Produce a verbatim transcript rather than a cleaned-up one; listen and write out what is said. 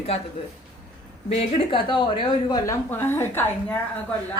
എടുക്കാത്തത്. ബാഗ് എടുക്കാത്ത ഓരോ ഒരു കൊല്ലം, കഴിഞ്ഞ കൊല്ലം.